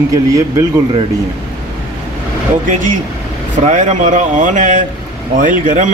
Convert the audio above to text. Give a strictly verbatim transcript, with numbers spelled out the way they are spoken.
के लिए बिल्कुल रेडी हैं। ओके जी, फ्रायर हमारा ऑन है, ऑयल गरम।